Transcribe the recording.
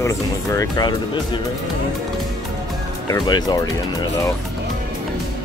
It doesn't look very crowded or busy right now. Everybody's already in there though.